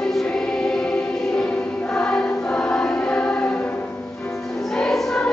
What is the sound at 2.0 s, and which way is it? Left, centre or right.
Choir, centre.